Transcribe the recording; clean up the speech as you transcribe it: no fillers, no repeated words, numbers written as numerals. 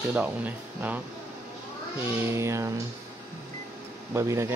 Tự động này đó. Thì bởi vì là cái